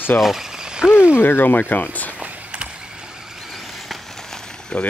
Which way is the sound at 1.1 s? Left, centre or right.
Left.